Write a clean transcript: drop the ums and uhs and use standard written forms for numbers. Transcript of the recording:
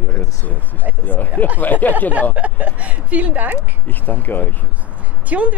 Weiter so. Weiter so, ja. Ja, genau. Vielen Dank. Ich danke euch. Tuned.